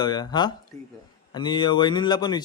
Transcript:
जाऊया हा. ठीक आहे. आणि वहिनींना पण.